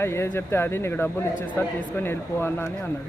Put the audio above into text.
ఏది చెప్తే అది నీకు డబ్బులు ఇచ్చేస్తా, తీసుకొని వెళ్ళిపో అన్న అని అన్నాడు.